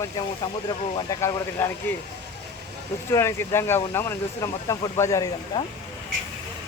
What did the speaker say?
కొంచెం సముద్రపు వంటకాలు కూడా తినడానికి, రుచి చూడడానికి సిద్ధంగా ఉన్నాం. మనం చూస్తున్న మొత్తం ఫుడ్ బజార్ ఇదంతా.